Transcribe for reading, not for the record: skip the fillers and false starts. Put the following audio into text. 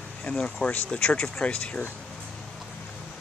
And then, of course, the Church of Christ here.